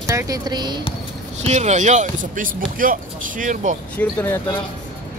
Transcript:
33. Share na ya sa Facebook ya. Share ba? Share to na yata na.